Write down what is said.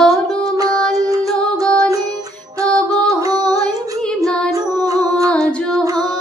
বনমাল্য গলে তব হয়নি ম্লান আজ।